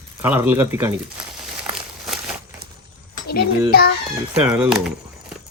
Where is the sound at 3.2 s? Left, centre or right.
Left.